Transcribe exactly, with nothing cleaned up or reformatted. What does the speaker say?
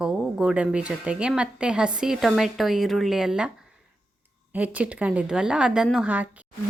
ಗೋಡಂಬಿ ಜೊತೆಗೆ. ಮತ್ತು ಹಸಿ ಟೊಮೆಟೊ, ಈರುಳ್ಳಿ ಎಲ್ಲ ಹೆಚ್ಚಿಟ್ಕೊಂಡಿದ್ವಲ್ಲ, ಅದನ್ನು ಹಾಕಿ.